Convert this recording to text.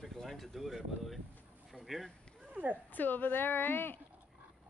Perfect line to do it at, by the way. From here to over there, right?